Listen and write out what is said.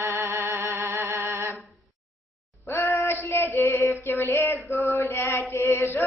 Пошли, девки, в лес гулять.